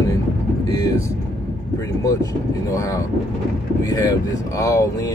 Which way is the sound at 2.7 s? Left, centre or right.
Centre.